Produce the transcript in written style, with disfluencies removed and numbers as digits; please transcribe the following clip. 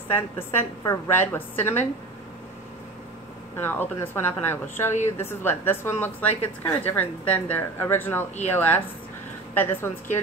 Scent. The scent for red was cinnamon. And I'll open this one up and I will show you. This is what this one looks like. It's kind of different than the original EOS, but this one's cute.